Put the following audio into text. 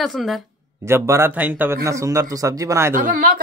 सुंदर। जब बरत हईन तब इतना सुंदर तू सब्जी बनाए दो।